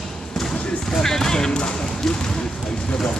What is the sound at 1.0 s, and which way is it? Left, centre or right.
Speech, centre.